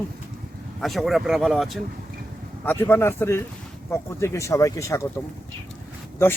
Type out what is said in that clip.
আশা করি আপনারা ভালো আছেন। আতিফা নার্সারির পক্ষ থেকে সবাইকে স্বাগতম। দর্শক।